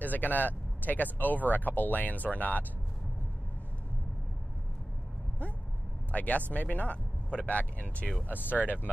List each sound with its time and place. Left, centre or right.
0.0 s speech: left
6.1 s speech: left